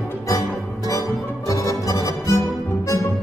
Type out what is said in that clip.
(no speech)